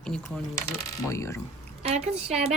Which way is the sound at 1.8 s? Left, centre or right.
Right.